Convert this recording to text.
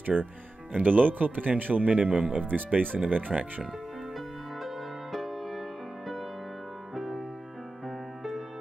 And the local potential minimum of this basin of attraction.